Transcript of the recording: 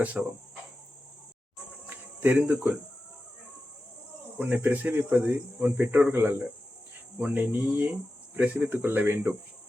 பிரசவம். தெரிந்து கொள், உன்னை பிரசவிப்பது உன் பெற்றோர்கள் அல்ல, உன்னை நீயே பிரசவித்துக் கொள்ள வேண்டும்.